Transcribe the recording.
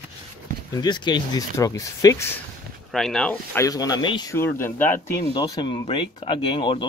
In this case, this truck is fixed right now. I just want to make sure that that thing doesn't break again or